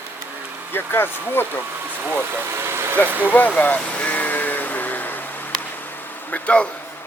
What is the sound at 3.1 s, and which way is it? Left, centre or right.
Speech, right.